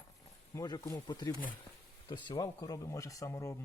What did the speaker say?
Може, кому потрібно, хто сівалку робить, може саморобну.